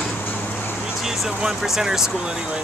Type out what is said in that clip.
UT is a one percenter school anyway.